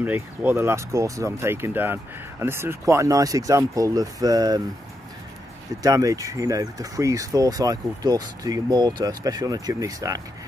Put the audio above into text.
One of the last courses I'm taking down, and this is quite a nice example of the damage, you know, the freeze thaw cycle does to your mortar, especially on a chimney stack.